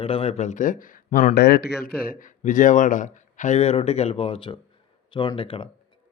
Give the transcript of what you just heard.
ఎడమవైపు వెళ్తే మనం డైరెక్ట్గా వెళ్తే విజయవాడ హైవే రోడ్డుకి వెళ్ళిపోవచ్చు. చూడండి ఇక్కడ.